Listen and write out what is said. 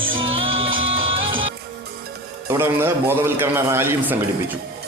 തുടർന്ന് ബോധവൽക്കരണ റാലിയും സംഘടിപ്പിച്ചു.